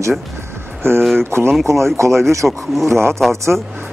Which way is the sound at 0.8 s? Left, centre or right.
Right.